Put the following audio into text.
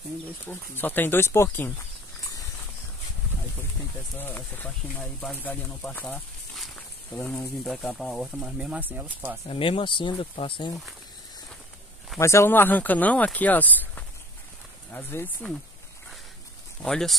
Tem dois porquinhos. Só tem dois porquinhos. Aí foi feita essa faxina aí para as galinhas não passar. Elas não virem pra cá pra horta, mas mesmo assim elas passam. É mesmo assim ainda passa, hein? Mas ela não arranca não aqui as... Às vezes sim. Olha.